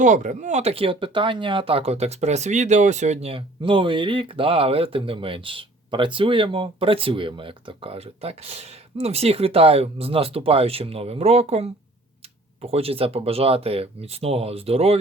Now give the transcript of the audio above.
Добре, ну такі от питання, так от експрес-відео сьогодні новий рік, да, але тим не менш. Працюємо, працюємо, як то кажуть. Так? Ну, всіх вітаю з наступаючим новим роком. Хочеться побажати міцного здоров'я.